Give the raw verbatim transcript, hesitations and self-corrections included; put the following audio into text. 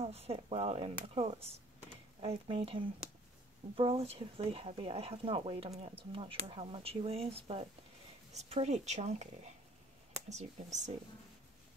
Fit well in the clothes. I've made him relatively heavy. I have not weighed him yet, so I'm not sure how much he weighs, but he's pretty chunky, as you can see.